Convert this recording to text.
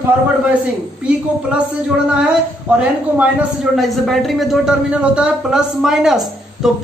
Forward biasing, P को plus से जोड़ना है और N को माइनस से जोड़ना है। जैसे बैटरी में दो टर्मिनल होता है, प्लस माइनस, तो।